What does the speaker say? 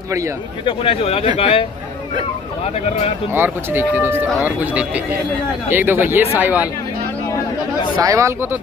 बढ़िया। और कुछ देखते दोस्तों, और कुछ देखते। एक देखो ये साहिवाल, साहिवाल को तो।